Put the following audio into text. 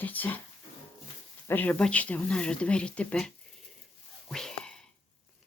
Тепер же, бачите, вона же двері тепер. Ой.